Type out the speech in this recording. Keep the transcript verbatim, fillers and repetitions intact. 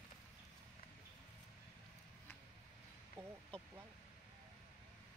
โอ้ตบไว้